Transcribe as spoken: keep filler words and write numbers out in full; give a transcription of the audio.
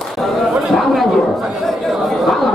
ராமராஜ். வாங்க.